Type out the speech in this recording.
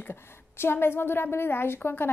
Tinha a mesma durabilidade que uma caneca.